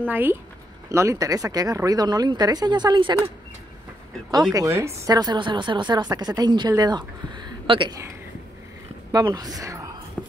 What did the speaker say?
Ahí. No le interesa que haga ruido, no le interesa, ya sale y cena. El código es 00000 hasta que se te hinche el dedo. Ok. Vámonos.